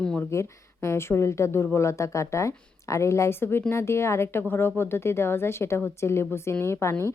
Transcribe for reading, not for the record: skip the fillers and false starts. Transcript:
মুরগির শরীরটা দুর্বলতা কাটায়। আর এই লাইসোভিট না দিয়ে আরেকটা ঘরোয়া পদ্ধতি দেওয়া যায়, সেটা হচ্ছে লেবু চিনি পানি।